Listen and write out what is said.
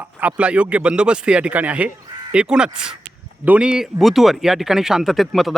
आपला योग्य बंदोबस्त या ठिकाणी आहे. एकूणच दोन्ही बूथवर या ठिकाणी शांततेत मतदान.